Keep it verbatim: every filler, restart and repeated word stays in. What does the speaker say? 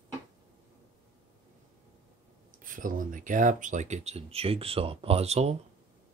Fill in the gaps like it's a jigsaw puzzle.